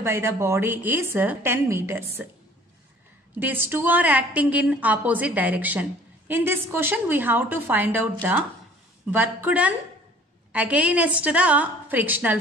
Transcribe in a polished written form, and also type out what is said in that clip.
By the body is 10 meters. These two are acting in opposite direction. In this question, we have to find out the work done against the frictional.